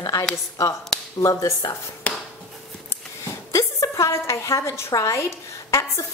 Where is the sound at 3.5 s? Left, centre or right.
Left.